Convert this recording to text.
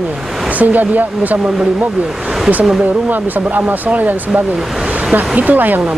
Sehingga dia bisa membeli mobil, bisa membeli rumah, bisa beramal soleh dan sebagainya. Nah, itulah yang namanya.